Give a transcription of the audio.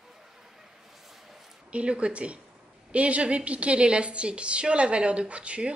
Et le côté. Et je vais piquer l'élastique sur la valeur de couture.